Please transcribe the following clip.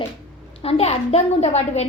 అంటే అడ్డంగా ఉంటాయి వాటి.